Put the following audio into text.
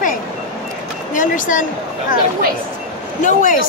You understand? No waste. No waste.